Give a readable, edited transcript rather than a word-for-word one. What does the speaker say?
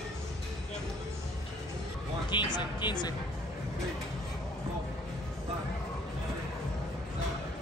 15, 15.